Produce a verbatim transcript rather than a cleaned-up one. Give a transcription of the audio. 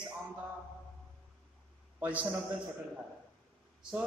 On the position of the throttle valve. So.